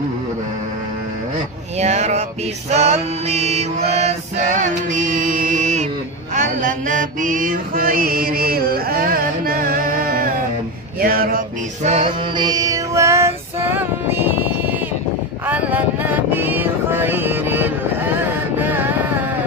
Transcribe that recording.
Ya Rabbi salli wa sallim ala nabi khairil anam. Ya Rabbi salli wa sallim ala nabi khairil anam.